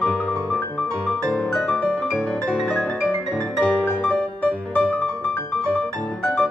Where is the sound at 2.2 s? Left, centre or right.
Centre.